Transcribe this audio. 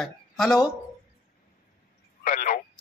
Hello. Hello.